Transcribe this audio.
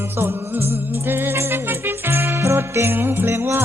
สนเท รถเก๋งเพลงว่า